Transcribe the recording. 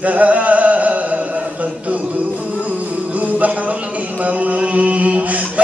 قده بحر الإمام.